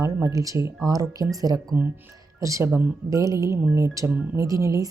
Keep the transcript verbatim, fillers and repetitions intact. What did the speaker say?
மகிழ்ச்சி, ஆரோக்கியம் சிறக்கும். ரிஷபம், வேலையில் முன்னேற்றம், நிதிநிலை.